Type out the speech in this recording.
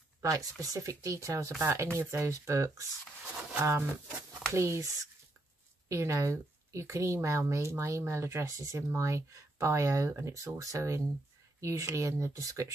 like specific details about any of those books, please, you know, you can email me. My email address is in my bio, and it's also usually in the description.